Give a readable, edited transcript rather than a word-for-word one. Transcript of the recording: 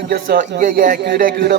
생겼어. Yeah, 그래 그럼.